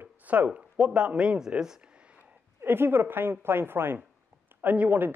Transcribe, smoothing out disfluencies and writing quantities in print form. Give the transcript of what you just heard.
So what that means is, if you've got a plain frame and you want it